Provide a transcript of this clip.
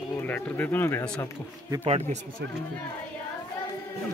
वो लेटर दे दो ना रियाज साहब को, ये पार्ट के इसमें से।